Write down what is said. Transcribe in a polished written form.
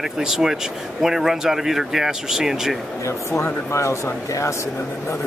Switch when it runs out of either gas or CNG. You have 400 miles on gas and then another